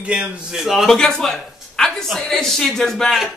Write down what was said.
Kansas City. But guess what? I can say that shit just by.